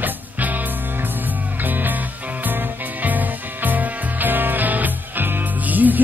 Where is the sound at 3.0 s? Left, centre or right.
Right.